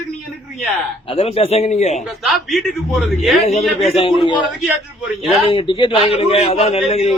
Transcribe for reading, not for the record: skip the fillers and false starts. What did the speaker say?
நீங்க நிக்கிறீங்க. அதெல்லாம் பேசாங்க நீங்க. உங்க ஸ்டாஃப் வீட்டுக்கு போறதுக்கு என்ன நீங்க வீட்டுக்கு கூட்டு போறதுக்கு ஏத்திட்டு போறீங்க. இல்ல, நீங்க டிக்கெட் வாங்கிடுங்க, அதான் நல்லது.